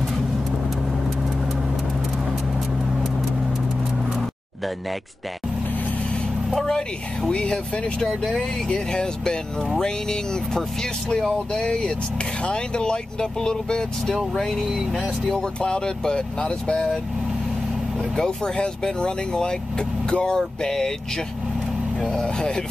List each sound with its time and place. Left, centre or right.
6.5 s speech: centre
12.4 s speech: centre
15.6 s speech: centre
18.1 s speech: centre
22.2 s speech: centre